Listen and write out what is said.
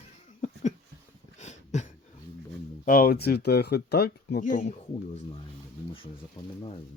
Ебануться. А оці в тебе хоч так на тому? Я і хуй його знаю, блядь. Думаю, що я запоминаю.